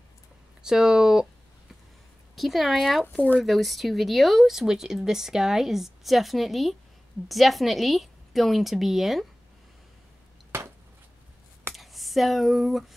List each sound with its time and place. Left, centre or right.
0.6 s speech: centre
2.3 s speech: centre
3.2 s speech: left
3.4 s speech: centre
11.7 s speech: centre